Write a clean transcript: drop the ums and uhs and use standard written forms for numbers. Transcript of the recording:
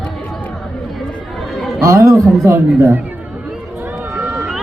아유, 감사합니다.